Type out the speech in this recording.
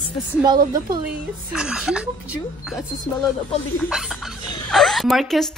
The smell of the police. Juke, juke. That's the smell of the police. Marcus.